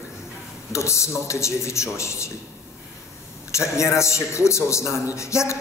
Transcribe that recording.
Do cnoty dziewiczości. Nieraz się kłócą z nami. Jak